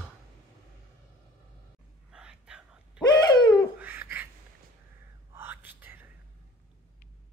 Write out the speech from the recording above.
また持って。わかった。起きてる。